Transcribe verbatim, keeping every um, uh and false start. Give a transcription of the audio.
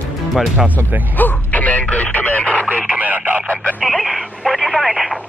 Might have found something. Command, Grace, command, Grace, command, I found something. Steven, what'd you find?